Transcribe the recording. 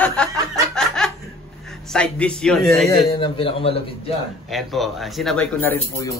Side dish yun. Side dish. Yan ang pinakamalapit dyan. Ayan po, sinabay ko na rin po yung